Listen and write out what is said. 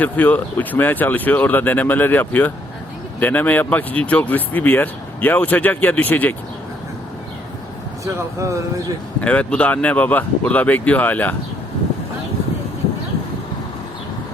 Çırpıyor, uçmaya çalışıyor. Orada denemeler yapıyor. Deneme yapmak için çok riskli bir yer. Ya uçacak ya düşecek. Düşe kalka öğrenecek. Evet, bu da anne baba. Burada bekliyor hala.